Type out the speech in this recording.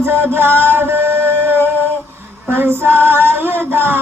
द्यावे पसायदान.